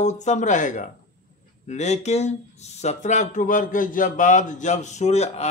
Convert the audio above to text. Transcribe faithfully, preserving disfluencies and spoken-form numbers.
उत्तम रहेगा। लेकिन सत्रह अक्टूबर के जब बाद जब सूर्य।